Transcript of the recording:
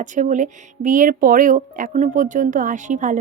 আছে বলে বিয়ের পরেও এখনও পর্যন্ত আসি ভালো।